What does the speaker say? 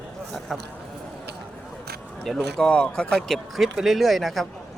นะครับ เดี๋ยวลุงก็ค่อยๆเก็บคลิปไปเรื่อยๆนะครับ